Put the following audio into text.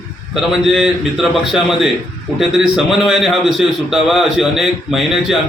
खरं म्हणजे मित्रपक्षामध्ये कुठेतरी समन्वयाने हा विषय सुटावा अशी अनेक महिन्याची.